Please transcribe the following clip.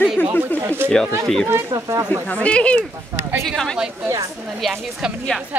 Yell for Steve. Steve! Are you coming? Like this? Yeah. And then, yeah, he's coming. He just